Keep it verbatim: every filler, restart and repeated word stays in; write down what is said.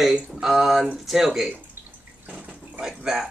On the tailgate, like that.